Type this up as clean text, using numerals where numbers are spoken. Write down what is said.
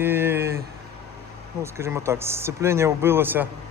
І, ну, скажімо так, сцеплення вбилося.